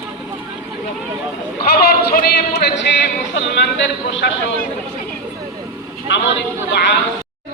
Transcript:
খবর ছড়িয়ে পড়েছে মুসলমানদের প্রশাসক আমর ইবনুল আস।